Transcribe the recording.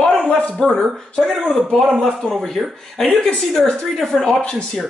Bottom left burner. So I'm going to go to the bottom left one over here, and you can see there are three different options here.